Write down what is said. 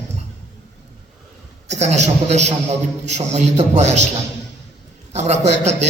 এখানে সকলের সম্মিলিত প্রয়াস লাগবে। আমরা কয়েকটা।